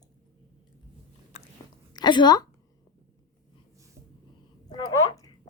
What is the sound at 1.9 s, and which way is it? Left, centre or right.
Speech, centre.